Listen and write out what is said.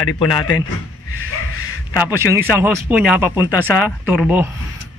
Po natin. Tapos yung isang hose po niya papunta sa turbo.